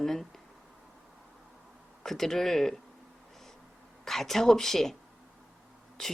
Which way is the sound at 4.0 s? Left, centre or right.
Centre.